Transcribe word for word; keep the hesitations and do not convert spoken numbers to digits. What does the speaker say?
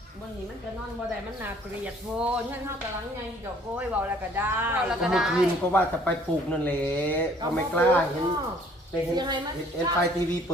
บนนี้มันก็นอนบ่ได้มันน่าเกลียดโพดเงินเฮากำลังไงดอกโก้ยเว้าแล้วก็ได้ เว้าแล้วก็ เมื่อคืนก็ว่าจะไปปลูกนั่นแหละก็ไม่กล้าเห็น เห็น ยังไงมัน เห็นไฟทีวี.